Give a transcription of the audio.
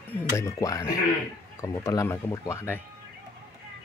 Đây một quả này, còn 135 này có một quả đây.